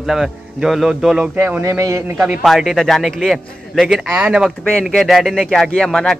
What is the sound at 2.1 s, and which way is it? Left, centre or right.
A man's voice, centre.